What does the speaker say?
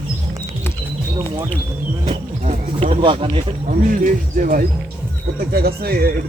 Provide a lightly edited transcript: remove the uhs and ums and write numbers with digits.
Model বাগানে। শেষ যে ভাই, প্রত্যেকটা গাছে।